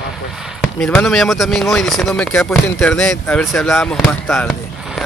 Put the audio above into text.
Mi hermano me llamó también hoy diciéndome que ha puesto internet, a ver si hablábamos más tarde.